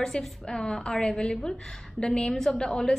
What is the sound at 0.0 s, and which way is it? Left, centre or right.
A woman's voice, centre.